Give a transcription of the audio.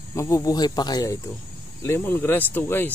Mabubuhay pa kaya ito? Lemongrass to guys.